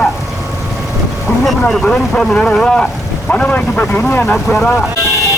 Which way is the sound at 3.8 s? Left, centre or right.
Left.